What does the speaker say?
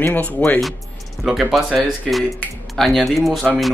Consumimos whey, lo que pasa es que añadimos aminoácidos.